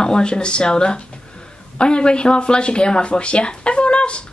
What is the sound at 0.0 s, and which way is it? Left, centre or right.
Speech, left.